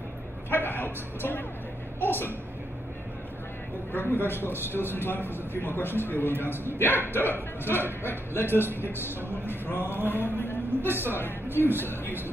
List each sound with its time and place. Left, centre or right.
0.5 s a sound: left
2.0 s a woman's voice: left
3.9 s a man's voice: left
10.9 s speech: right
11.8 s a man's voice: left